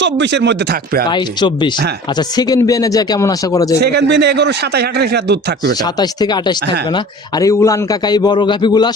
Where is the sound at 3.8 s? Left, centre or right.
Right.